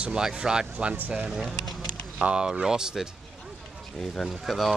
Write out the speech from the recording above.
Some like fried plantain here. Oh, roasted even. Look at those.